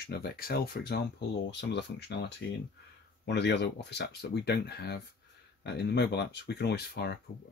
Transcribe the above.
Of Excel, for example, or some of the functionality in one of the other Office apps that we don't have in the mobile apps, we can always fire up